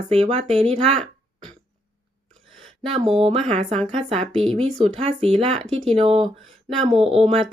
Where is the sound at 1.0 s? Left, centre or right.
Centre.